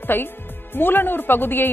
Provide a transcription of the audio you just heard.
மூலனூர் பகுதியை